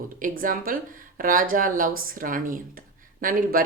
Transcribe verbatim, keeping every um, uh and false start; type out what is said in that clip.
Example, Raja loves Rani ಅಂತ ನಾನಿಲ್ಲಿ.